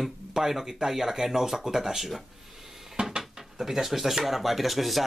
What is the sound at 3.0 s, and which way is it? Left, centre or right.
Dishes, right.